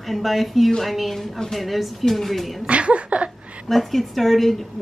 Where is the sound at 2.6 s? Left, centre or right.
Right.